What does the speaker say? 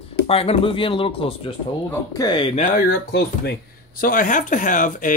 All right, I'm going to move you in a little closer. Just hold on. Okay, now you're up close with me. So I have to have a